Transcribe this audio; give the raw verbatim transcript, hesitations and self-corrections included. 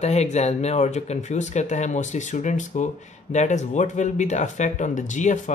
है एग्जाम में और जो कंफ्यूज करता है मोस्टली स्टूडेंट्स को, that is what will be the effect on the G F R.